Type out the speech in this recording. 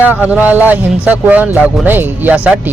आंदोलनाला हिंसक वळण लागू नये यासाठी.